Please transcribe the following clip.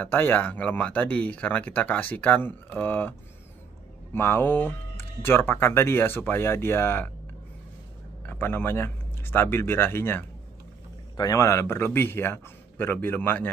Ternyata ya ngelemak tadi karena kita keasikan mau jor pakan tadi ya, supaya dia stabil birahinya. Ternyata malah berlebih ya, berlebih lemaknya.